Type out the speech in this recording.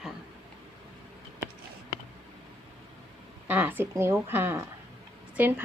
ค่ะ 10 นิ้วค่ะ เส้น